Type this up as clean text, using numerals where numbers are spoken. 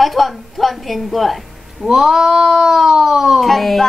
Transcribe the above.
它突然偏过来。哇！看吧。